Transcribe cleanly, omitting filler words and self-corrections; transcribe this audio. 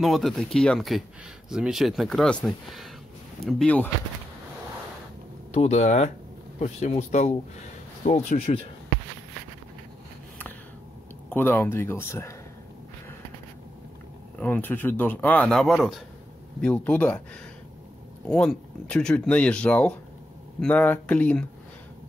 Ну вот этой киянкой, замечательно красной, бил туда, по всему столу. Стол чуть-чуть. Куда он двигался? Он чуть-чуть должен... А, наоборот. Бил туда. Он чуть-чуть наезжал на клин.